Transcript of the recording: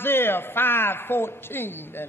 Isaiah 5:14.